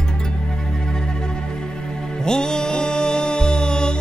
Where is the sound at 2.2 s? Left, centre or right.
Centre.